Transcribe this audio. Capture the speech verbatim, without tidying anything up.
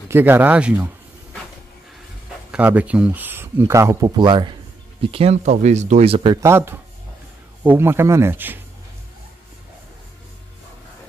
Aqui é garagem, ó. Cabe aqui uns, um carro popular pequeno, talvez dois apertado, ou uma caminhonete.